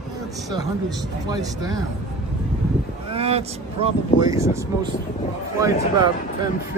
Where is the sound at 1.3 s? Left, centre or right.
Centre.